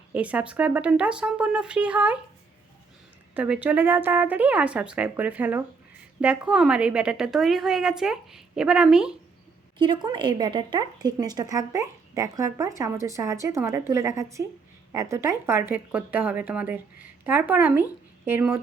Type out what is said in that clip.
এই সাবস্ক্রাইব বাটনটা সম্পূর্ণ ফ্রি হয়। তবে চলে যাও তাড়াতাড়ি আর সাবস্ক্রাইব করে ফেলো। দেখো আমার এই ব্যাটারটা তৈরি হয়ে গেছে। এবার আমি কীরকম এই ব্যাটারটার থিকনেসটা থাকবে দেখো একবার চামচের সাহায্যে তোমাদের তুলে দেখাচ্ছি। এতটাই পারফেক্ট করতে হবে তোমাদের। তারপর আমি এর মধ্যে